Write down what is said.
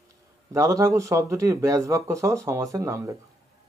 দাদা ঠাকুর শব্দটির ব্যাসবাক্য সহ সমাসের নাম লেখো।